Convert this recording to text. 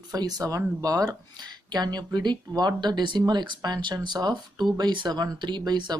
857 bar. Can you predict what the decimal expansions of 2 by 7, 3 by 7?